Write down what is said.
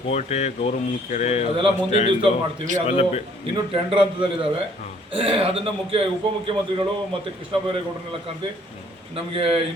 ಕೋಟೆ, ಗೌರಮ್ಮನಕೆರೆ ಅದೆಲ್ಲ ಮುಂದಿನ ದಿವಸದಲ್ಲಿ ಮಾಡ್ತೀವಿ. ಅದು ಇನ್ನೂ ಟೆಂಡರ್ ಹಂತದಲ್ಲಿದ್ದಾವೆ. ಅದನ್ನ ಉಪಮುಖ್ಯಮಂತ್ರಿಗಳು ಮತ್ತು ಕೃಷ್ಣ ಬೈರೇಗೌಡರನ್ನೆಲ್ಲ ಕರೆದು ನಮಗೆ.